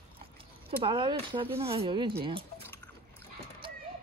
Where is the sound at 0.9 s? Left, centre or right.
Centre.